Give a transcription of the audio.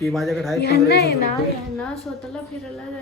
की माझ्याकडे आहे 15-20 ह्यांना आहे ना, रुपये. ह्यांना स्वतःला फिरायला.